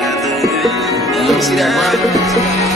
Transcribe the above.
Let me see that grinder.